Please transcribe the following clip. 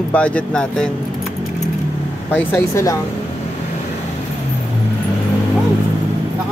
Budget natin. Paisa-isa lang.